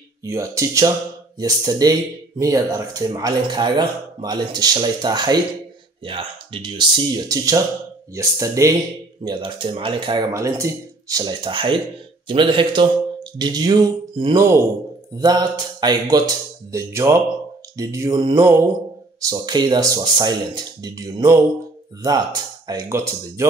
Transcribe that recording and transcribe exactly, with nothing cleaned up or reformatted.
Your teacher yesterday? Miyaad aragtay macalinkaaga maalintii shalayta ahayd? Yeah, did you see your teacher yesterday? Miyaad aragtay macalinkaaga maalintii shalayta ahayd? Jumlada xigto, did you know that I got the job? Did you know? So kaydaas waa silent. Did you know that I got the job?